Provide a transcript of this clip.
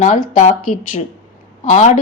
தாக்கிற்று. ஆடு.